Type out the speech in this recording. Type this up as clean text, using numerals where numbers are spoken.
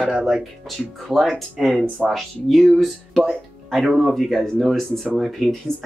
That I like to collect and slash to use, but I don't know if you guys noticed in some of my paintings,